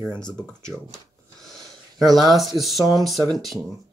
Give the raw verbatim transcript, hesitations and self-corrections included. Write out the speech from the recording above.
Here ends the book of Job. And our last is Psalm seventeen.